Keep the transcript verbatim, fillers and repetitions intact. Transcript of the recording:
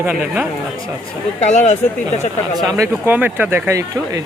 Hundred না? আচ্ছা আচ্ছা। কালার আছে তিনটা চারটা কালার। আচ্ছা, আমরা একটু কমেরটা দেখাই একটু। এই।